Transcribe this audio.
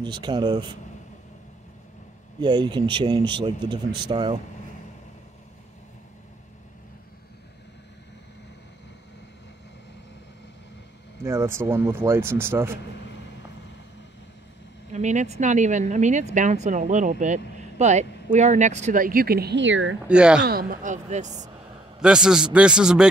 Just kind of, yeah, you can change like the different style. Yeah, that's the one with lights and stuff. I mean, it's not even, I mean, it's bouncing a little bit, but we are next to the, you can hear the hum of this. This is a big